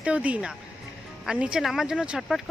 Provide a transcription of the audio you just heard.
দিই না, আর নিচে নামার জন্য ছটফট।